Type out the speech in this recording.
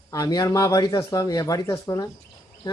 আমি আর মা বাড়িতে আসলাম, এ বাড়িতে আসলো না।